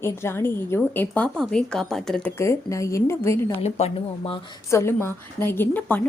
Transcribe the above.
என் ராணியையும் என் பாப்பாவையும் காப்பாத்துறதுக்கு நான் என்ன வேணும்னாலும் பண்ணுவோம்மா. சொல்லுமா, நான் என்ன பண்ண?